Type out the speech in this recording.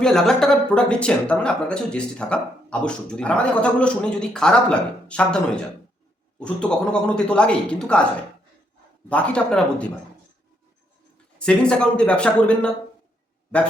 লাখ লাখ টাকার প্রোডাক্ট নিচ্ছেন, তার মানে আপনার কাছেও জিএসটি থাকা আবশ্যক। যদি আমার এই কথাগুলো শুনে যদি খারাপ লাগে, সাবধান হয়ে যান। ওষুধ তো কখনো কখনো তেতো লাগেই, কিন্তু কাজ হয়। বাকিটা আপনারা বুদ্ধিমান। সেভিংস অ্যাকাউন্টে ব্যবসা করবেন না। ব্যবসা।